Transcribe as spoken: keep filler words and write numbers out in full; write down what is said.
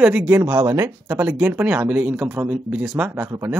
यदि गेन भयो भने तपाईँले गेन पनि हामीले इन्कम फ्रम बिजनेसमा राख्नुपर्ने।